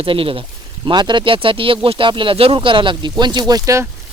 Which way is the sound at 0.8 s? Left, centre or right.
Right.